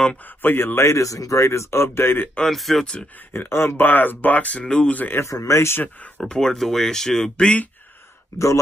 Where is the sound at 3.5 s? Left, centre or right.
Left.